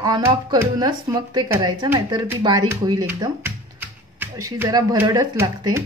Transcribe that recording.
On off करूनच मग ते करायचं, नाहीतर ती बारीक होईल एकदम. अशी जरा भरडच लागते.